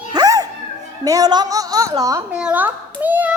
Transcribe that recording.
ฮะ แมวร้องอ้ออ้อเหรอ แมวร้องเมีย